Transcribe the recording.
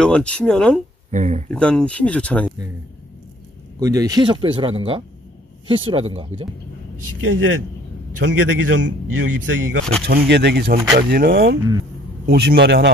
이런 치면은 예. 일단 힘이 좋잖아요. 예. 그 이제 희석 배수라든가 횟수라든가, 그죠? 쉽게 이제 전개되기 전, 이 잎새기가 전개되기 전까지는 50마리 하나.